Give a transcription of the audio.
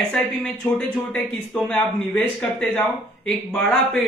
SIP में छोटे छोटे किस्तों में आप निवेश करते जाओ, एक बड़ा